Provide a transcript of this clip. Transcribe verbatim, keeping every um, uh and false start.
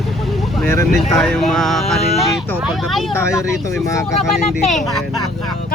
Meron din tayong mga kakanin dito. Pag napunta kayo rito, may mga kakanin dito. Ayan.